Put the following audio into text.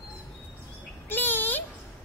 Clean.